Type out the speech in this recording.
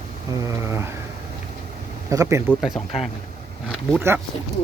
แล้วก็เปลี่ยนบูชไปสองข้างนะครับบูชก็